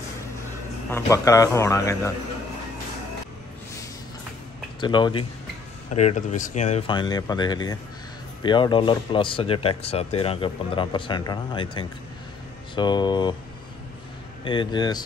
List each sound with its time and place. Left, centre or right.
0.8 s speech: centre
4.7 s speech: centre
14.4 s speech: centre